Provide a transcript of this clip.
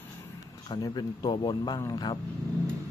คราวนี้เป็นตัวบนบ้างครับ